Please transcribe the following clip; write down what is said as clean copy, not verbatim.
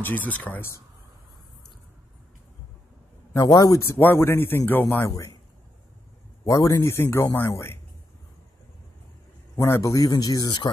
Jesus Christ. Now, why would anything go my way? Why would anything go my way when I believe in Jesus Christ?